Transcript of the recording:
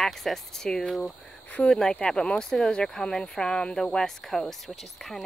Access to food like that, but most of those are coming from the West Coast, which is kind